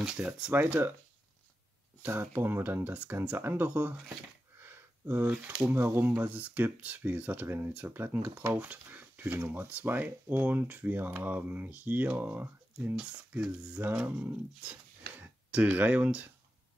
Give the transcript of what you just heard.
Und der zweite, da bauen wir dann das ganze andere drumherum, was es gibt. Wie gesagt, da werden die zwei Platten gebraucht. Tüte Nummer 2 und wir haben hier insgesamt 3 und